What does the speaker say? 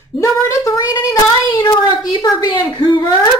Number to 399, rookie for Vancouver,